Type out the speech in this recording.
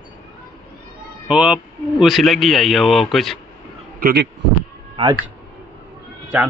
वो अब वो सिलक ही जाएगी वो कुछ, क्योंकि आज चांद।